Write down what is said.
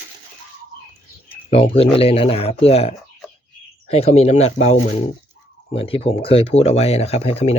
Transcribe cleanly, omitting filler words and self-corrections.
รองพื้นไปเลยหนาๆเพื่อ ให้เขามีน้ำหนักเบาเหมือนที่ผมเคยพูดเอาไว้นะครับ ให้เขามี